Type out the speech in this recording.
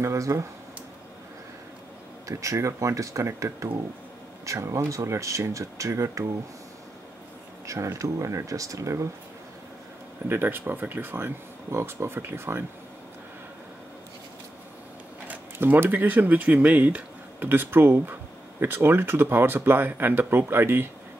As well. The trigger point is connected to channel 1, so let's change the trigger to channel 2 and adjust the level. It detects perfectly fine, works perfectly fine. The modification which we made to this probe, it's only to the power supply and the probe ID.